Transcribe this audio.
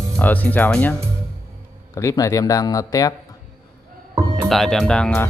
Xin chào anh nhé. Clip này thì em đang test. Hiện tại thì em đang